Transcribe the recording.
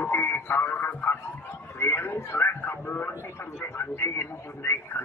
ที่เคารพครับเสียงและขบวนที่ท่านได้หันได้ยินอยู่ในข